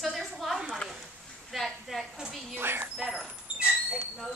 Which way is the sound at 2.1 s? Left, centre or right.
Centre.